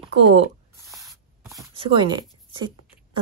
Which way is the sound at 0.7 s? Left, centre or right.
Centre.